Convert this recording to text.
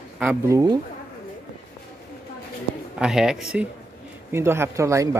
A Blue, a Rex e o Indoraptor lá embaixo.